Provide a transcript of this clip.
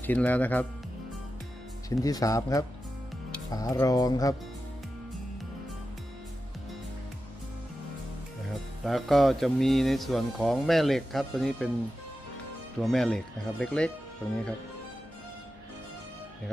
ชิ้นแล้วนะครับ ชิ้นที่3ครับ ฝารองครับ นะครับแล้วก็จะมีในส่วนของแม่เหล็กครับตัวนี้เป็น ตัวแม่เหล็กนะครับเล็กๆตรงนี้ครับ